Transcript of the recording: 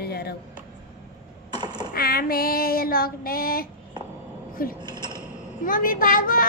जा रहा हूँ। आमे ये लॉक है, खुल। मम्मी भागो।